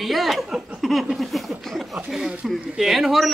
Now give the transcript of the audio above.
है। एहन होर।